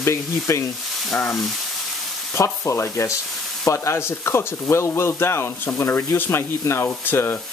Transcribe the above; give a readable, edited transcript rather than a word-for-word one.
Big heaping potful, I guess. But as it cooks, it will wilt down. So I'm going to reduce my heat now to